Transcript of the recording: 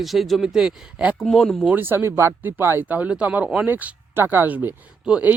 সেই জমিতে 1 মণ মরিচ আমি বাড়তি পাই, তাহলে তো আমার অনেক টাকা আসবে। তো এই।